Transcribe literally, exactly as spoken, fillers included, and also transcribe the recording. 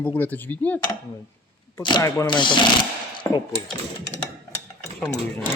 W ogóle te dźwignie? Bo tak, bo one mają tam opór. Są luźne.